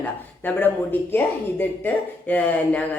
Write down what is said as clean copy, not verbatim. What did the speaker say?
നമ്മുടെ മുടിക്ക് ഇതിട്ട്.